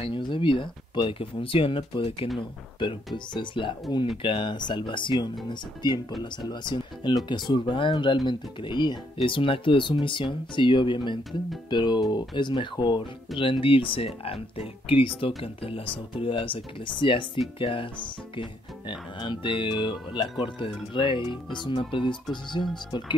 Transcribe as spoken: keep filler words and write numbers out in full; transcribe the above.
Años de vida. Puede que funcione, puede que no, pero pues es la única salvación en ese tiempo, la salvación en lo que Zurbarán realmente creía. Es un acto de sumisión, sí, obviamente, pero es mejor rendirse ante Cristo que ante las autoridades eclesiásticas, que eh, ante la corte del rey. Es una predisposición. Cualquier